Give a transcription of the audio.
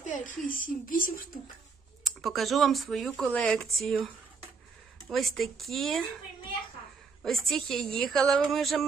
5, 6, 7, 8 штук. Покажу вам свою колекцію. Ось такі. Ось цих я їхала, ми вже.